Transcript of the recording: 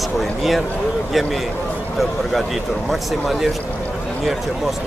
Shkojë mirë, jemi të përgatitur maksimalisht, në mënyrë që mos.